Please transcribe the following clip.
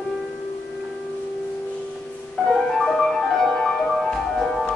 (no speech)